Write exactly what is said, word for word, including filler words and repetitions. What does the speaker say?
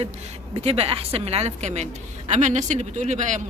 بتبقى أحسن من العلف كمان. اما الناس اللي بتقولي بقى يا.